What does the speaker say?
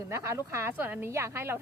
นะคะ ลูกค้าส่วนอันนี้อยากให้เรา